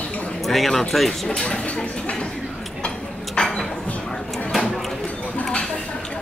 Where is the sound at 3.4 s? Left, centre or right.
Left.